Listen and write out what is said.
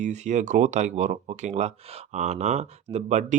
ஈஸியாக க்ரோத் ஆகி வரும். ஓகேங்களா? ஆனால் இந்த பட்டிங்.